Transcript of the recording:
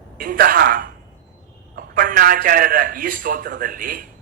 ಇಂತಹ ಅಪ್ಪಣ್ಣಾಚಾರ್ಯರ ಈ ಸ್ತೋತ್ರದಲ್ಲಿ.